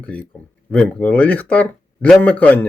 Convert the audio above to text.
Кліком. Вимкнули ліхтар. Для вмикання.